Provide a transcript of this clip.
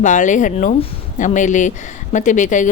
ಬಾಳೆಹಣ್ಣು, ಆಮೇಲೆ ಮತ್ತು ಬೇಕಾಗಿರೋ.